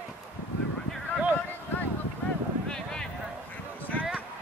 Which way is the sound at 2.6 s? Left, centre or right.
Centre.